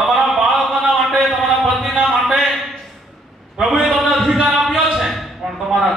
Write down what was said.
તમારા બાળકોના માટે, તમારા પત્નીના માટે પ્રભુએ તમને અધિકાર આપ્યો છે, પણ તમારા